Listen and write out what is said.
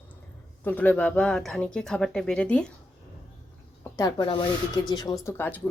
তুলতুলে বাবা আর ধানিকে খাবারটা বেড়ে দিয়ে তারপর আমার এদিকে যে সমস্ত কাজগুলো।